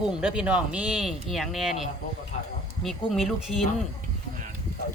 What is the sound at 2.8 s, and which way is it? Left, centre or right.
Speech, centre.